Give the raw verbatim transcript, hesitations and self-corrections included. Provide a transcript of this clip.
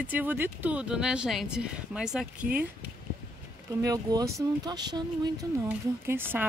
Positivo de tudo, né, gente? Mas aqui, pro meu gosto, não tô achando muito não, viu? Quem sabe.